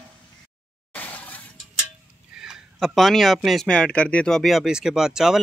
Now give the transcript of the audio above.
अब पानी आपने इसमें ऐड कर दिया, तो अभी आप इसके बाद चावल।